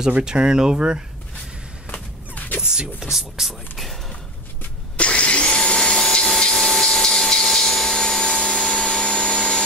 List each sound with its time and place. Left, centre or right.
0.2 s speech: centre
1.9 s a sound: left
2.6 s speech: right
3.0 s speech: centre
4.9 s vacuum cleaner: left
5.8 s vacuum cleaner: centre
8.8 s vacuum cleaner: left